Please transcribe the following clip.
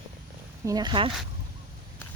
นี่นะคะ